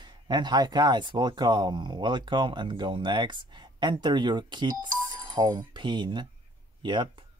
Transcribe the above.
And hi guys, welcome, welcome, and go next. Enter your kids home pin. Yep.